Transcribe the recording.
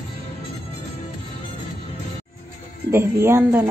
Desviándonos.